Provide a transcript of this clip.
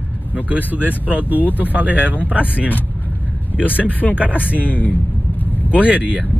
No que eu estudei esse produto, eu falei, vamos pra cima. E eu sempre fui um cara assim, correria.